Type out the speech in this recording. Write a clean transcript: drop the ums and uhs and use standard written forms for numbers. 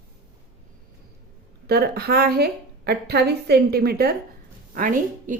तर हा आहे 28 सेंटीमीटर आणि.